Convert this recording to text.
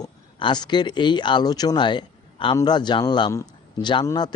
আজকের এই আলোচনায় আমরা জানলাম জান্নাত।